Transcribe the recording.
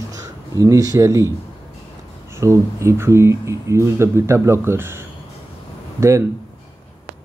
Initially, so if we use the beta blockers, then.